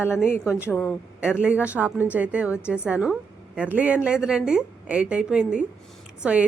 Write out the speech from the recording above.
అలాని కొంచెం ఎర్లీగా షాప్ నుంచి అయితే వచ్చేసాను. ఎర్లీ ఏం లేదులేండి, 8 అయిపోయింది. సో